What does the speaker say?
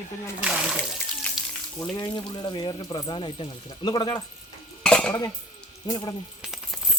Item ഞാനിപ്പോൾ കാണിച്ചു തരാം. കുളി കഴിഞ്ഞ പുള്ളിയുടെ വേറൊരു പ്രധാന ഐറ്റം കാണിച്ചു തരാം. ഒന്ന് കുടഞ്ഞാടാ, കുടഞ്ഞേ, ഇങ്ങനെ കുടഞ്ഞേ.